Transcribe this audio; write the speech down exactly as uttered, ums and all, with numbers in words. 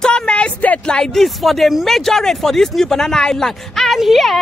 Some estate like this for the major rate for this new Banana Island. And here.